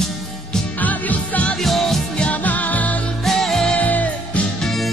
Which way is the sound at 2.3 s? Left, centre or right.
Left.